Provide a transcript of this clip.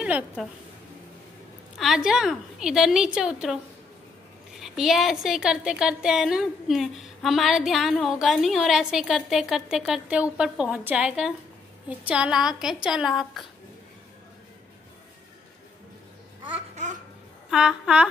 लगता। आजा इधर नीचे उतरो। ये ऐसे ही करते करते है ना, हमारा ध्यान होगा नहीं और ऐसे ही करते करते करते ऊपर पहुंच जाएगा। ये चालाक है, चालाक। हाँ हाँ।